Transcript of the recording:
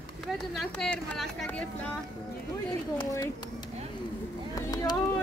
Mergem la fermă, la Skagefla. Uite cum e.